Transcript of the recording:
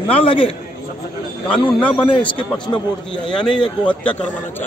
ना लगे, कानून ना बने, इसके पक्ष में वोट दिया, यानी ये गोहत्या करवाना चाहते।